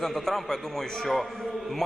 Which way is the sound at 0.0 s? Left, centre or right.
Centre.